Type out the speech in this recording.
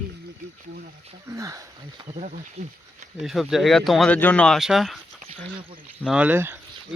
এইসব জায়গা তোমাদের জন্য আসা, নাহলে।